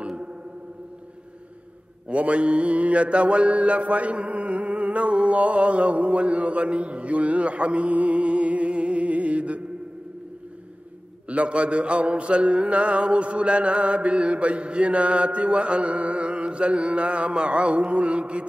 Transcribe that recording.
ومن يتول فإن الله هو الغني الحميد. لقد أرسلنا رسلنا بالبينات وأنزلنا معهم الكتاب.